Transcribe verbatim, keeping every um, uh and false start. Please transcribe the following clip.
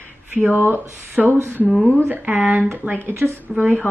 Feel so smooth, and like it just really helps.